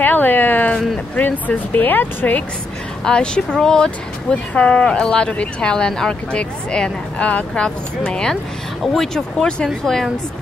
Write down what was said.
Italian Princess Beatrix, she brought with her a lot of Italian architects and craftsmen, which of course influenced